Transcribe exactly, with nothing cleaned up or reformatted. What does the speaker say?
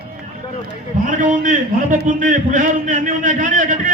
పానకం ఉంది, వడపప్పు ఉంది, పులిహోర ఉంది, అన్ని ఉన్నాయి. కానీ గట్టిగా.